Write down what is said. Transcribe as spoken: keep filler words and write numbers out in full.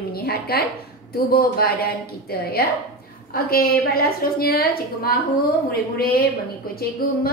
Menyihatkan tubuh badan kita ya. Okey, baiklah, seterusnya cikgu mahu murid-murid mengikut cikgu.